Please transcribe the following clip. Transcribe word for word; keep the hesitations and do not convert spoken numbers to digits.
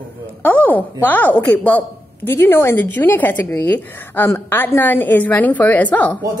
Oh, yeah. Wow. Okay, well, did you know in the junior category, um, Adnan is running for it as well? Well,